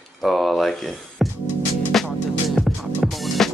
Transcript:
Oh, I like it.